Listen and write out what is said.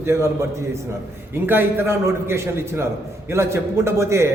ఉద్యోగాలు భర్తీ చేసినారు. ఇంకా ఇతర నోటిఫికేషన్లు ఇచ్చినారు. ఇలా చెప్పుకుంటూ పోతే.